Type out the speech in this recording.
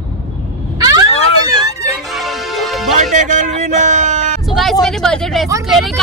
Birthday girl winner. So guys, मेरे birthday dress.